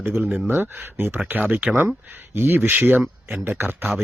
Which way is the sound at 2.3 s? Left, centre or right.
Right.